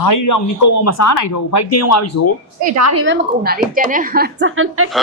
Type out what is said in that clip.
ဒါကြီးတော့နင်ကုန်အောင်မစားနိုင်တော့ဘူး၊ဗိုက်တင်းသွားပြီဆို။ အေးဒါတွေပဲမကုန်တာလေ၊ကျန်တဲ့ဟာစားနိုင်။